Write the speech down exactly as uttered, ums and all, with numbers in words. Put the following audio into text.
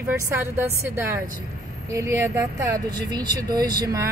Aniversário da cidade, ele é datado de vinte e dois de março.